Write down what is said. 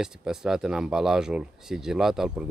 Este păstrat în ambalajul sigilat al.